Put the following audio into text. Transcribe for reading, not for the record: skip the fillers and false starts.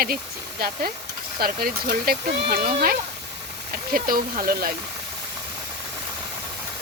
দিচ্ছি, যাতে তরকারির ঝোলটা একটু ঘন হয় আর খেতেও ভালো লাগে।